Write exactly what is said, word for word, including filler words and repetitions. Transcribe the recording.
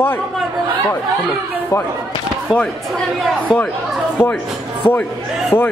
Fight. Fight. Come on. Fight. Fight. Fight. Fight. Fight. Fight.